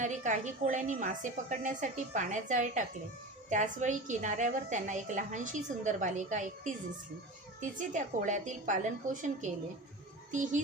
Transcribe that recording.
काही कोळ्यांनी मासे पकडण्यासाठी पाण्यात जाळे टाकले. त्याचवेळी किनाऱ्यावर त्यांना एक लहानशी सुंदर बालिका एकटीच दिसली. तिचे त्या कोळ्यातील पालनपोषण केले. ती ही.